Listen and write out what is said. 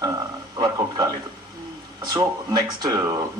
Work out కాలేదు. So next.